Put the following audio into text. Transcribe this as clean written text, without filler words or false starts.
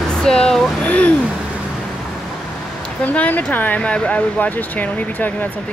So from time to time, I would watch his channel. He'd be talking about something.